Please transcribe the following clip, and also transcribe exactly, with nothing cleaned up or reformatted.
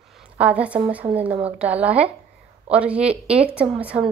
आधा चम्मच हमने नमक डाला है और ये एक चम्मच हम।